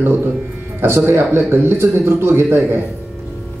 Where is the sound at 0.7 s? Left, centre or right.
Right.